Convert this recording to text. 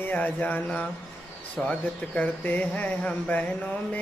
आ जाना। स्वागत करते हैं हम बहनों में।